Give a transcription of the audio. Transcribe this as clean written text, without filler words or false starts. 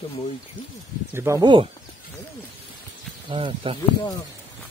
De bambu? Ah, tá.